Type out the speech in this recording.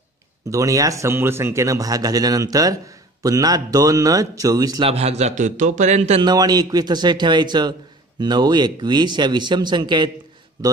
2 या सममूळ संख्येनं भाग घालवल्यानंतर पुन्हा 2 न 24ला भाग जातोय, तोपर्यंत 9 आणि 21 तसंच ठेवायचं. 9 21 या विषम संख्या आहेत.